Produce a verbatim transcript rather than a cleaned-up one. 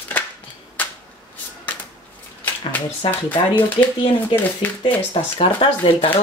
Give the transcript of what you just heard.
A ver, Sagitario, ¿qué tienen que decirte estas cartas del tarot?